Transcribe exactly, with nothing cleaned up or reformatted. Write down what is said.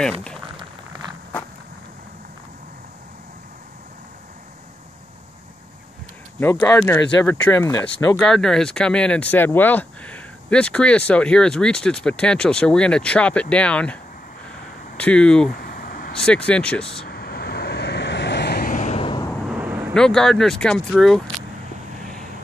Trimmed. No gardener has ever trimmed this. No gardener has come in and said, well, this creosote here has reached its potential, so we're gonna chop it down to six inches. No gardeners come through.